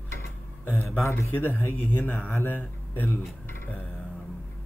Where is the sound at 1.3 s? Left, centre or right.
Left.